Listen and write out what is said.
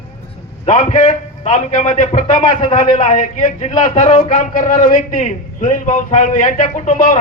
जामखेड तालुक्यामध्ये प्रथम असं झालेलं आहे की एक जिल्हा स्तरावर काम करणारा व्यक्ती सुनील भाऊ साळवे यांच्या कुटुंबावर.